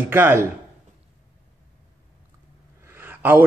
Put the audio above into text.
Radical. Ahora,